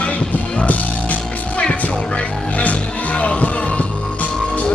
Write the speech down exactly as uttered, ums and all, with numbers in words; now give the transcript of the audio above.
Explain it to him, Ray. Heaven and hell, huh?